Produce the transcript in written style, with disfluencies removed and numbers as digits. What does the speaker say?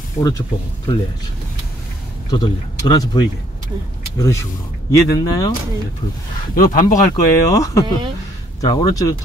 오른쪽 보고 돌려야죠. 더 돌려. 노란색 보이게. 네. 이런 식으로. 이해됐나요? 네. 이거 반복할 거예요. 네. 자, 오른쪽.